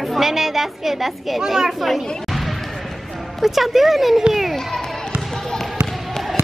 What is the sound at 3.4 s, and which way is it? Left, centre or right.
Speech, centre.